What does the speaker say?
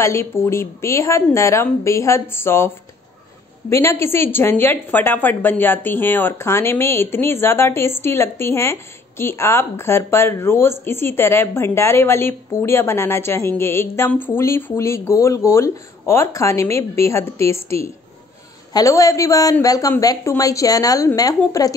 वाली पूड़ी बेहद नरम, बेहद सॉफ्ट, बिना किसी झंझट फटाफट बन जाती हैं और खाने में इतनी ज़्यादा टेस्टी लगती हैं कि आप घर पर रोज़ इसी तरह भंडारे वाली पूड़ियाँ बनाना चाहेंगे। एकदम फूली फूली, गोल गोल और खाने में बेहद tasty. Hello everyone, welcome back to my channel. मैं हूं प्रति।